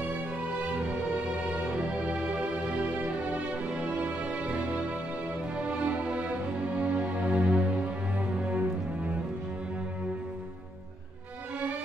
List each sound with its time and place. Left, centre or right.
1.5 s music: centre